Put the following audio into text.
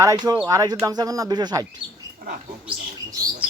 250 দাম চাবেন না 260? না, কম করে দাম।